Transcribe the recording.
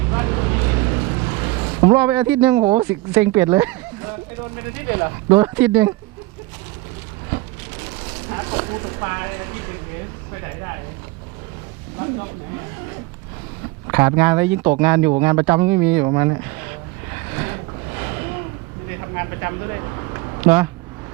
ผมรอไปอาทิตย์หนึ่งโหเซ็งเปลี่ยนเลย ไปโดนเป็นอาทิตย์เลยเหรอ โดนอาทิตย์หนึ่ง หาตกปูตกปลาเลยอาทิตย์หนึ่งเนี่ยไปไหนได้ รับจ็อบไหน ขาดงานแล้วยิ่งตกงานอยู่งานประจำไม่มีอยู่ประมาณนี้ ไม่ได้ทำงานประจำด้วย เนาะ